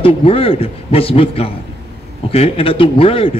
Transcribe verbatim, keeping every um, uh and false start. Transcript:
The Word was with God, okay? And that the Word